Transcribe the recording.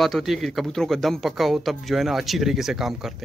बात होती है कि कबूतरों का दम पक्का हो तब जो है ना अच्छी तरीके से काम करते हैं।